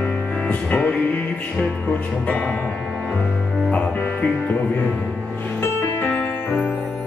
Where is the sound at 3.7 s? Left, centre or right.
Left.